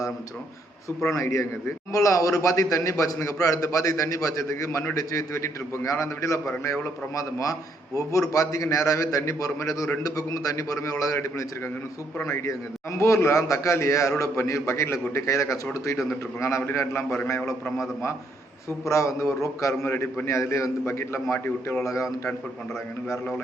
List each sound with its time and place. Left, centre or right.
1.1 s a man's voice: left
10.0 s a man's voice: left
18.9 s a man's voice: left